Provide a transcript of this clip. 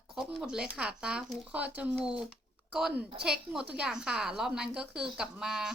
ครบหมดเลยค่ะ ตาหูคอจมูก ก้นเช็คหมดทุกอย่างค่ะ รอบนั้นก็คือกลับมา